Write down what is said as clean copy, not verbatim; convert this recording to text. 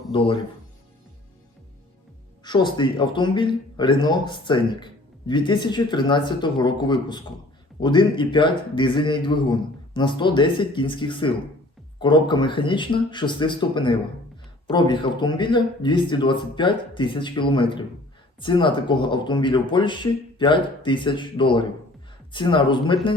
Доларів. Шостий автомобіль Renault Scenic 2013 року випуску. 1,5 дизельний двигун на 110 кінських сил. Коробка механічна 6-ступенева. Пробіг автомобіля 225 тисяч кілометрів. Ціна такого автомобіля в Польщі 5 тисяч доларів. Ціна розмитнення.